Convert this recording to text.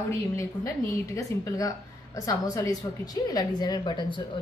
ఏం లేకుండా నీట్గా సింపుల్గా సమోసా లేస్ వర్క్ ఇచ్చి ఇలా డిజైనర్ బటన్స్.